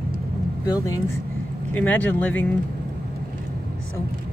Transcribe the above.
Buildings. Can you imagine living so